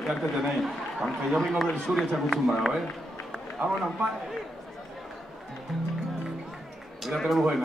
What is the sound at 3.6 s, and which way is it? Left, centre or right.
Speech, centre.